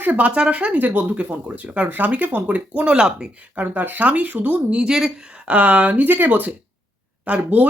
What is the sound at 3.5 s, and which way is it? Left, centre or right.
Speech, right.